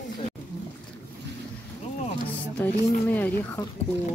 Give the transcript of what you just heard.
Старинный орехокол.